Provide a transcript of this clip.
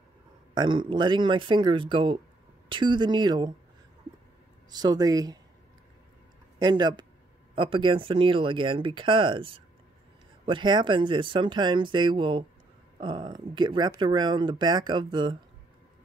I'm letting my fingers go to the needle so they end up up against the needle again, because what happens is sometimes they will get wrapped around the back of the